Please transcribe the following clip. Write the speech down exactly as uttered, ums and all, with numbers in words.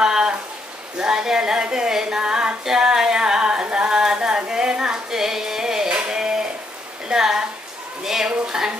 झाल्या लग्नाच्या याला लग्नाचे ला देऊ खंड.